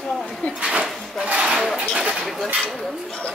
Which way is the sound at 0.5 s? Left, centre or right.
Right.